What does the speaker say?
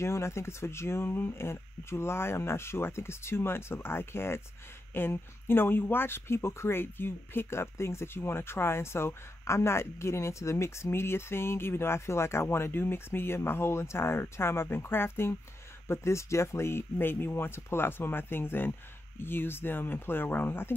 June. I think it's for June and July. I'm not sure. I think it's 2 months of ikats. And you know, when you watch people create, you pick up things that you want to try. And so I'm not getting into the mixed media thing, even though I feel like I want to do mixed media my whole entire time I've been crafting. But this definitely made me want to pull out some of my things and use them and play around. I think